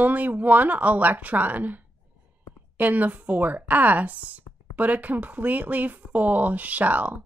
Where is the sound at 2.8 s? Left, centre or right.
Right.